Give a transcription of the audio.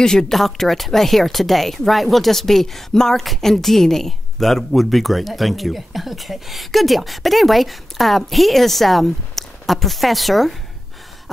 Use your doctorate here today, right? We'll just be Mark and Deanie. That would be great. Thank you. Okay, good deal. But anyway, he is a professor.